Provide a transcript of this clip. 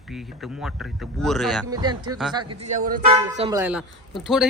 इथं मोटर, इथं बोर या. सारखी मी ध्यान ठेवते सारखी तिच्यावरच आहे सांभाळायला, पण थोडं.